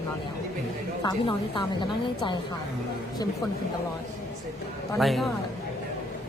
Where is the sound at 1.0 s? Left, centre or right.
Centre.